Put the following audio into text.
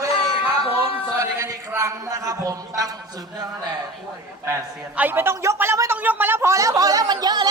ครับผมสวัสดีกันอีกครั้งนะครับผมตั้งสืบเนื่องตั้งแต่ถ้วยแปดเซียน ไอ้ไม่ต้องยกมาแล้วไม่ต้องยกมาแล้วพอแล้วพอแล้วมันเยอะแล้ว